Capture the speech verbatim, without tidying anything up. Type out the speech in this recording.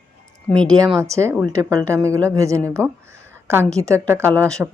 Medium আছে, উল্টে পাল্টে আমি এগুলো ভেজে নেব। কাঙ্ক্ষিত একটা কালার আসা।